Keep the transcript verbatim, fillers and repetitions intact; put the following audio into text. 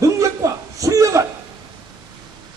능력과 실력은.